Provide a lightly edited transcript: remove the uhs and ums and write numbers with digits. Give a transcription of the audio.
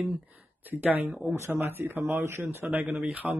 To gain automatic promotion, so they're going to be hungry.